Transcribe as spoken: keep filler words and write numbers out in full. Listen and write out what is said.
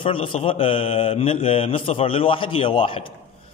لصفر، آه، من من الصفر للواحد هي واحد.